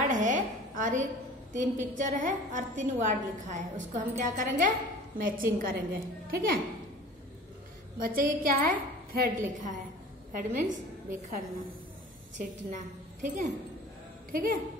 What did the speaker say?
है और ये तीन पिक्चर है और तीन वर्ड लिखा है, उसको हम क्या करेंगे? मैचिंग करेंगे, ठीक है बच्चे। ये क्या है? फेड लिखा है। फेड मीन्स बिखरना, छिटना, ठीक है, ठीक है।